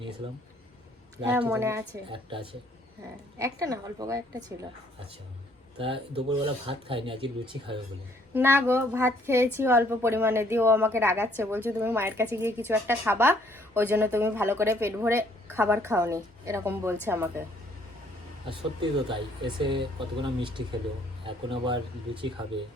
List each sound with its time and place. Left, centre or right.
1.3 s a woman's voice: centre
5.8 s speech: centre
8.3 s a woman's voice: centre
18.4 s speech: centre